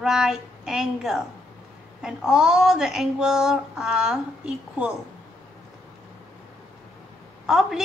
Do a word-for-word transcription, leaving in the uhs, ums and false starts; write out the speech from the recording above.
Right angle. And all the angles are equal. Oblique.